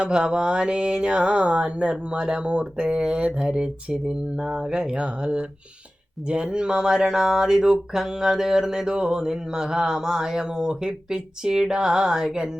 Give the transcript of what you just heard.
ഭവാനെ ഞാൻ നിർമ്മലമൂർത്തേ ധരിച്ചിതിന്നാകയാൽ ജന്മമരണാദി ദുഃഖങ്ങൾ തീർന്നിതു നിൻ മഹാമായ മോഹിപ്പിച്ചിടാകൻ.